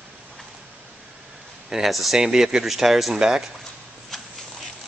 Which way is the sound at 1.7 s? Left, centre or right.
Centre.